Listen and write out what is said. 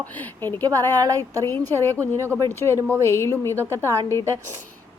എനിക്ക് പറയാനുള്ള, ഇത്രയും ചെറിയ കുഞ്ഞിനൊക്കെ പിടിച്ച് വരുമ്പോൾ വെയിലും ഇതൊക്കെ താണ്ടിയിട്ട്.